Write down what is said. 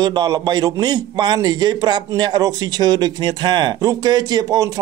ដ៏ល្បីរូបនេះបាននិយាយប្រាប់អ្នករកស៊ីឈើដូចគ្នាថា រូបគេជាប្អូន។